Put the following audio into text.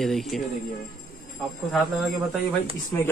ये देखिए। ये देखिए भाई, आपको हाथ लगा के बताइए भाई इसमें क्या।